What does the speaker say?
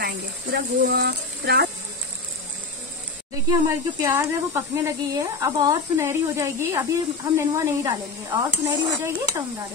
आएंगे पूरा। देखिए हमारी जो प्याज है वो पकने लगी है, अब और सुनहरी हो जाएगी। अभी हम नेनुआ नहीं डालेंगे, और सुनहरी हो जाएगी तो हम डालेंगे।